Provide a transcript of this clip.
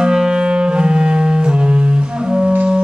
(no speech)